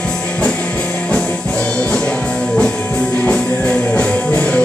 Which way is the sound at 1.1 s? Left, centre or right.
Centre.